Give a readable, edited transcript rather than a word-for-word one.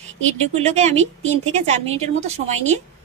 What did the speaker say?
ইডলিগুলোকে আমি 3 থেকে 4 মিনিটের মতো সময় নিয়ে